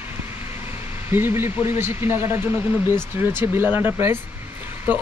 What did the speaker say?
নিরিবিলি পরিবেশে কেনাকাটার জন্য কিন্তু বেস্ট রয়েছে বিলাল এন্টারপ্রাইজ। তো।